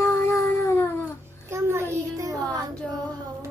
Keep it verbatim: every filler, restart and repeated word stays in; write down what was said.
今日已經玩咗好。